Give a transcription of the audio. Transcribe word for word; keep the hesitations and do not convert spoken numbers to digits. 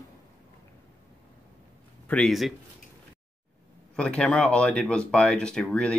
Pretty easy. For the camera, all I did was buy just a really